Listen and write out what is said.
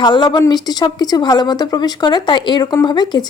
ঝাল, লবণ, মিষ্টি সব কিছু ভালো মতো প্রবেশ করে, তাই এরকমভাবে কেচে।